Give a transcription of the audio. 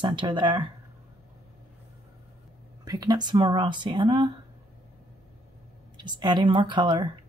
Center there. Picking up some more raw sienna, just adding more color.